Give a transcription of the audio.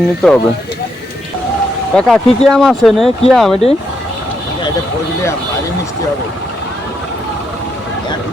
নিতে হবে। কাকা, কি কি আম আছে নে? কি আম এটি? এটা ফজলি আম, ভারী মিষ্টি হবে।